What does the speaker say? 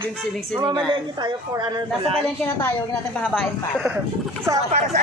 Yung sining-siningan. Mamamalengke tayo for ano Nasa palengke na tayo, huwag natin pahabain pa. Para sa